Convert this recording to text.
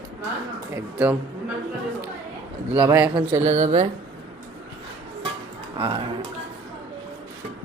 একদম। দুলাভাই এখন চলে যাবে। আর।